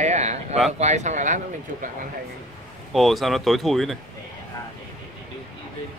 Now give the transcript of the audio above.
Hả? Vâng. Quay xong rồi lát nữa mình chụp lại màn hình. Ồ, sao nó tối thui này.